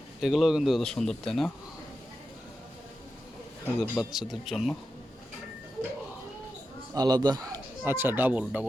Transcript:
এগুলোও কিন্তু কত সুন্দর, তাই না? বাচ্চাদের জন্য আলাদা। আচ্ছা, ডাবল ডাবল।